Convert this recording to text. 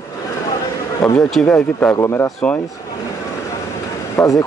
O objetivo é evitar aglomerações, fazer